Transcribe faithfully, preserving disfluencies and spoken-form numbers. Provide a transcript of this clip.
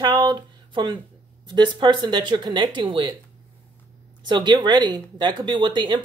Child from this person that you're connecting with. So get ready. That could be what the